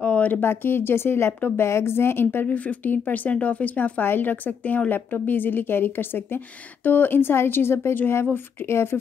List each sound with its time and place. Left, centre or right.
0.0 s speech: centre